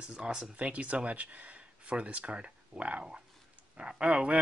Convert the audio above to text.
This is awesome. Thank you so much for this card. Wow. Oh,